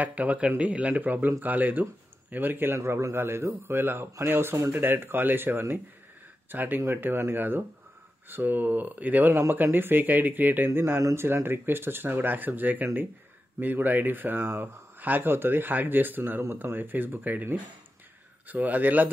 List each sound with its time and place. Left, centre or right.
0.0 s speech: right
2.8 s a man's voice: right
10.7 s a man's voice: right